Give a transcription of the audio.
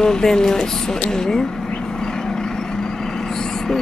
Benny och SOLE.